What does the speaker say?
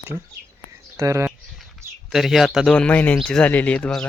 ती. तर तर ही आता 2 महिन्यांची झालेली आहेत बघा.